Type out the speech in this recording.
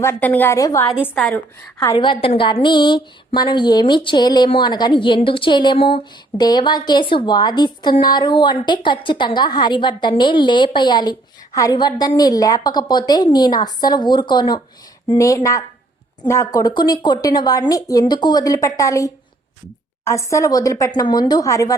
హరివర్ధన్ గారే వాదిస్తారు. హరివర్ధన్ గారిని మనం ఏమీ చేయలేము అనగాని, ఎందుకు చేయలేము? దేవా కేసు వాదిస్తున్నారు అంటే ఖచ్చితంగా హరివర్ధన్నే లేపేయాలి. హరివర్ధన్ని లేపకపోతే నేను అస్సలు ఊరుకోను. నా కొడుకుని కొట్టిన వాడిని ఎందుకు వదిలిపెట్టాలి? అస్సలు వదిలిపెట్టిన ముందు హరివర్ధన్.